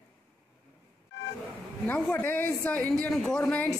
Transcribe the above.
Nowadays, the Indian government